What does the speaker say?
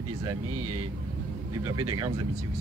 Des amis et développer de grandes amitiés aussi.